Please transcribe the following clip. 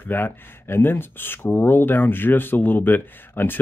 That, and then scroll down just a little bit until